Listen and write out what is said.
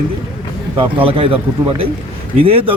తలకాయ కుట్లు పడ్డాయి. ఇదే.